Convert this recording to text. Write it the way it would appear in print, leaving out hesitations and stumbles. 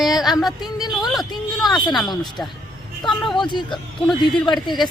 আমরা 3 দিন হলো, 3 দিনও আসে না মানুষটা। তো আমরা বলছি কোনো দিদির বাড়িতে গেছে।